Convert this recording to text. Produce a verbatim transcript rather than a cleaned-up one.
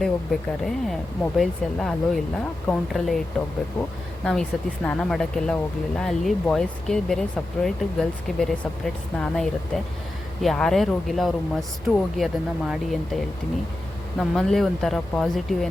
ಹೋಗ್ಬೇಕಾದ್ರೆ ಮೊಬೈಲ್ಸ್ ಎಲ್ಲ ಅಲೋ ಇಲ್ಲ, ಕೌಂಟ್ರಲ್ಲೇ ಇಟ್ಟು ಹೋಗಬೇಕು. ನಾವು ಈ ಸತಿ ಸ್ನಾನ ಮಾಡೋಕ್ಕೆಲ್ಲ ಹೋಗಲಿಲ್ಲ. ಅಲ್ಲಿ ಬಾಯ್ಸ್ಗೆ ಬೇರೆ ಸಪ್ರೇಟ್, ಗರ್ಲ್ಸ್ಗೆ ಬೇರೆ ಸಪ್ರೇಟ್ ಸ್ನಾನ ಇರುತ್ತೆ. ಯಾರ್ಯಾರು ಹೋಗಿಲ್ಲ ಅವರು ಮಸ್ಟು ಹೋಗಿ ಅದನ್ನು ಮಾಡಿ ಅಂತ ಹೇಳ್ತೀನಿ. ನಮ್ಮಲ್ಲೇ ಒಂಥರ ಪಾಸಿಟಿವ್.